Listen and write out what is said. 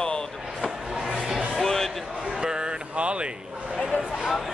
Called Woodburn Holly.